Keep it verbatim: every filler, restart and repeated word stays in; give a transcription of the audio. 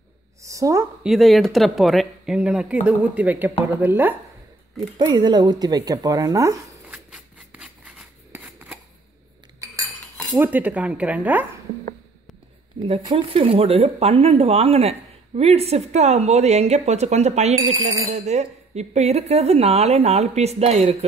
So இதை எடுத்துட போகிறேன். எங்களுக்கு இது ஊற்றி வைக்க போகிறதில்ல. இப்போ இதில் ஊற்றி வைக்க போகிறேன்னா ஊற்றிட்டு காமிக்கிறேங்க. இந்த குல்ஃபி மோடு பன்னெண்டு வாங்கினேன். வீடு ஷிஃப்ட் ஆகும்போது எங்கே போச்சு, கொஞ்சம் பையன் வீட்டில் இருந்தது. இப்போ இருக்கிறது நாலே நாலு பீஸ் தான் இருக்குது.